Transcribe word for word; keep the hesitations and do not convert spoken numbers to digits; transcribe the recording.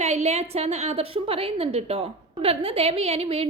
ഇല്ലേ അച്ഛാന്ന് ആദർശും പറയുന്നുണ്ട് കേട്ടോ. തുടർന്ന് ദേവയാനി വീണ്ടും.